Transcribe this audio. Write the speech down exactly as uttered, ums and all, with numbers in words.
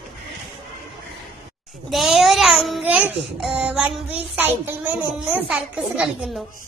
ദേ ഒരു uncle one wheel സൈക്കിളിൽ നിന്ന് സർക്കസ് കളിക്കുന്നു.